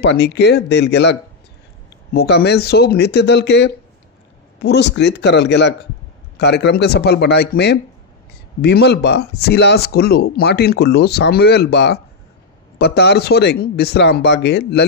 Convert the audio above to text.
पानी के देल गेलक। मौका में सब नृत्य दल के पुरस्कृत करल गेलक। कार्यक्रम के सफल बनाए में बिमल बा, सिलास कुल्लू, मार्टिन कुल्लू, सामुएल बा, पतार सोरेंग, विश्राम बागे।